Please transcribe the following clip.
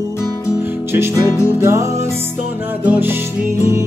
چشم دور دستا نداشتیم.